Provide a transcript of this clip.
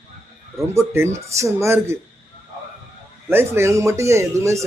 ரொம்ப டென்ஷனாக இருக்குது லைஃப்பில். எனக்கு மட்டும் ஏன் எதுவுமே.